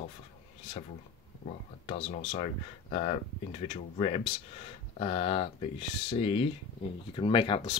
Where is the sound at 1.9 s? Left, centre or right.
Centre.